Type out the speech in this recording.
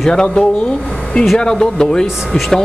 Gerador 1 e gerador 2 estão